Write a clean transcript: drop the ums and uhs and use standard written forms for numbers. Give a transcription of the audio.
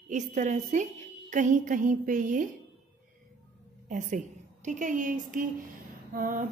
इस तरह से कहीं कहीं पे ये ऐसे, ठीक है। ये इसकी।